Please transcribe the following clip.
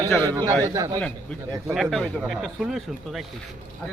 একটা সলিউশন তো যাইতে।